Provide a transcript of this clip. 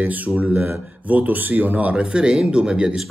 Sul voto sì o no al referendum e via discorrendo.